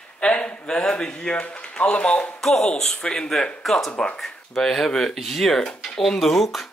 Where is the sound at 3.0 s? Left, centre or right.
Left.